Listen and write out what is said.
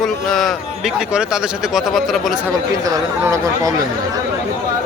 বিক্রি করে তাদের সাথে কথাবার্তা বলে ছাগল কিনতে পারবেন, কোনো রকমের প্রবলেম নেই।